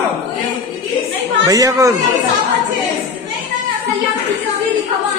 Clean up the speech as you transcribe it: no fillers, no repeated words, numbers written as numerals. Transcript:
भैया को।